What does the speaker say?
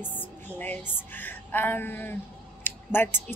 Place. But.